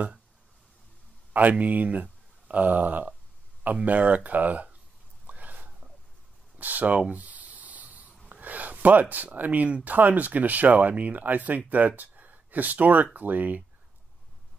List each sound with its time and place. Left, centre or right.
1.3 s speech: right
5.2 s whispering: right
6.6 s speech: right
7.2 s a sound: right
9.1 s speech: right